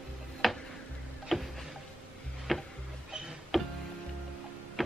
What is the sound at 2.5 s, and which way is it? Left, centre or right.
Music, centre.